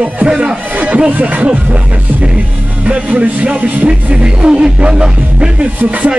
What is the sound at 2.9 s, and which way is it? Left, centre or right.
Music, right.